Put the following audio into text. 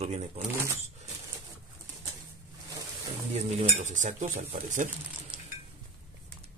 Viene con los 10 milímetros exactos, al parecer.